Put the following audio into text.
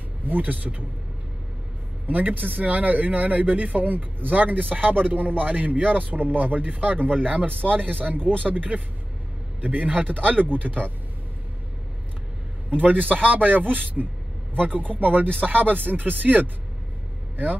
Gutes zu tun. Und dann gibt es in einer Überlieferung, sagen die Sahaba ridwanullah alaihim, ja Rasulallah, weil die fragen, weil Amal Salih ist ein großer Begriff, der beinhaltet alle gute Taten. Und weil die Sahaba ja wussten, weil, guck mal, weil die Sahaba es interessiert, ja,